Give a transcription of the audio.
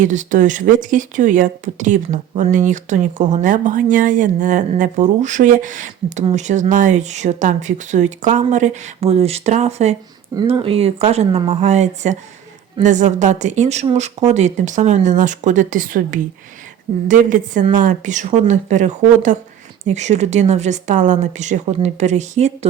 Їдуть з тою швидкістю, як потрібно. Вони ніхто нікого не обганяє, не порушує, тому що знають, що там фіксують камери, будуть штрафи. Ну і кожен намагається не завдати іншому шкоди і тим самим не нашкодити собі. Дивляться на пішохідних переходах. Якщо людина вже стала на пішохідний перехід, то